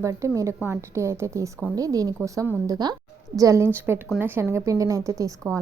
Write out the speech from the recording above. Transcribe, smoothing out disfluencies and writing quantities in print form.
బట్టి మీరు క్వాంటిటీ అయితే తీసుకోండి. దీనికోసం ముందుగా జల్లించి పెట్టుకున్న శనగపిండిని అయితే తీసుకోవాలి.